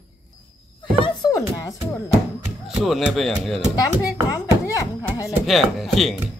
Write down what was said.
หาสูนหน้าสูนหลัง สูนนี่เป็นหยังเดี๋ยวนี้ ตำพริกหอมกระเทียมค่ะ ให้ละเอียด แพงเนี่ย ขิงนี่